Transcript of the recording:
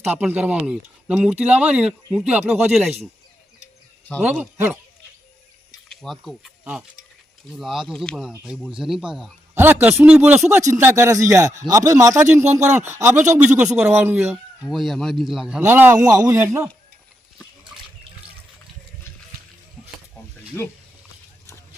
સ્થાપન કરવાનું છે ને મૂર્તિ લાવવાની ને મૂર્તિ આપણે હોજે લાવીશું. બરાબર, હેડો. વાત કહું? હા. તું લાવા તો શું, પણ ભાઈ બોલશે નહીં પાછા. અરે કશું નહીં બોલે, શું કા ચિંતા કરે છે યાર? આપણે માતાજીનું કામ કરવાનું, આપણે ચોક બીજું કશું કરવાનું છે. હોય યાર, મને બીક લાગે. ના ના, હું આવું ને હેડ ને. કામ થઈ ગયું.